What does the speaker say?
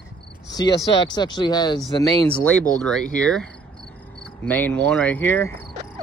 CSX actually has the mains labeled right here. Main one right here.